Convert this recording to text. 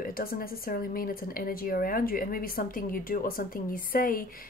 It doesn't necessarily mean it's an energy around you, and maybe something you do or something you say